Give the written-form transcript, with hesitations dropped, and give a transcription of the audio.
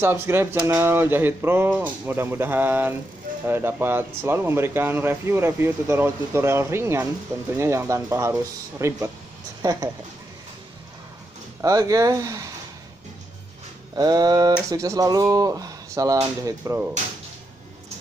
Subscribe channel Jahit Pro, mudah-mudahan dapat selalu memberikan review-review tutorial-tutorial ringan tentunya yang tanpa harus ribet. Oke, sukses selalu, salam Jahit Pro.